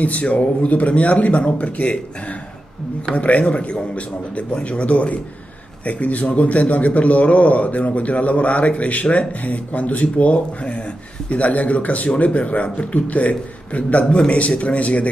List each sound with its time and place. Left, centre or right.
0.0 s a man's voice: left
3.2 s a man's voice: left